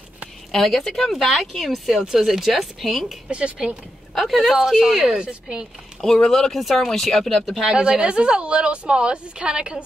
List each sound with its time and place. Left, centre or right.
0.5 s speech: centre
3.3 s speech: right
4.1 s speech: centre
4.4 s speech: centre
5.2 s a woman's voice: right
5.9 s speech: centre
7.6 s a woman's voice: centre